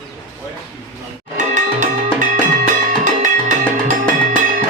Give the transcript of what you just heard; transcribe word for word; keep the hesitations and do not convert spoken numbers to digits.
(no speech)